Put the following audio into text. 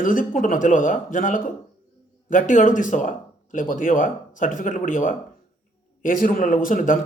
ఎందుకు తిప్పుకుంటున్నావు తెలియదా జనాలకు? గట్టిగా అడుగు తీస్తావా, లేకపోతే ఇవ్వవా? సర్టిఫికెట్లు కూడా ఇవ్వవా? ఏసీ రూమ్లలో కూర్చొని.